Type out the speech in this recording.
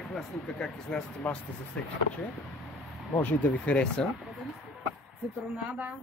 Една снимка как изнасяте масата за всеки случай. Може и да ви хареса. Цитронада.